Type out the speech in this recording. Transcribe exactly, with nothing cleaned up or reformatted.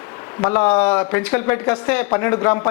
మళ్ళా పెంచికల్పేటకి వస్తే పన్నెండు గ్రామ.